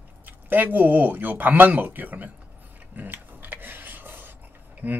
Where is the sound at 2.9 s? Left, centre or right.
Right.